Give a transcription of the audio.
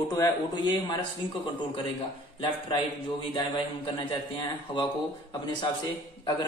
Auto है, auto ये हमारा स्विंग को कंट्रोल करेगा, लेफ्ट राइट जो भी दाएं बाएं हम करना चाहते हैं हवा को अपने हिसाब से। अगर।